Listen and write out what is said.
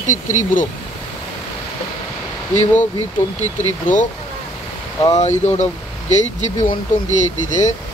3 Pro, Vivo V23 Pro. இதோட 8 GB 128 இது.